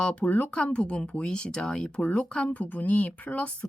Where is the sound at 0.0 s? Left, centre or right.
Left.